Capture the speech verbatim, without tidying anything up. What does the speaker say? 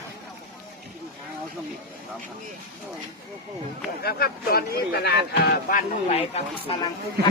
ครับครับตอนนี้ตลาดเอ่อบ้านหนองไหลครับกำลังคึกคัก